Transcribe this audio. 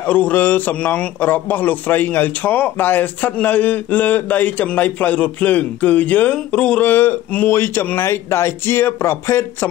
រុះរើសំណង់របស់លោកស្រីងៅឆដែលស្ថិតនៅលើដីចំណីផ្លូវរថភ្លើង គឺយើងរុះរើមួយចំណែកដែលជាប្រភេទសំ